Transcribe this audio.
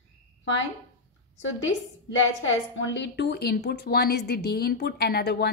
Fine. So this latch has only two inputs. One is the D input, another one